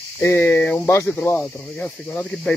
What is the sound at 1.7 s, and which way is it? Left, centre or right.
Speech, centre.